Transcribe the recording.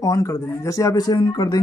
On कर देना है। जैसे आप इसे ऑन कर देंगे।